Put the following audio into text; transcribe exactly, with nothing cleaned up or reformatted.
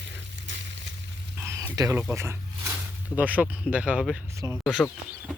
এটা হলো কথা। তো দর্শক, দেখা হবে। দর্শক।